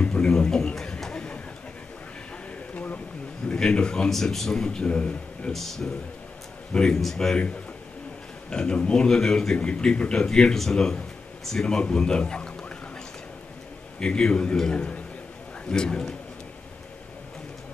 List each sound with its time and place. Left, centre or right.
0.0 s a sound: centre
2.7 s a sound: left
3.5 s speech: centre
4.1 s speech: centre
5.5 s speech: centre
8.5 s speech: centre
13.9 s speech: centre